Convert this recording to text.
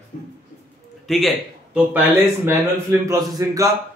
ठीक है, तो पहले इस manual film processing का।